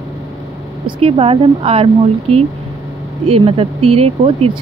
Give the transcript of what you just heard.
उसके बाद हम आर्म होल की मतलब तीरे को तिरछा।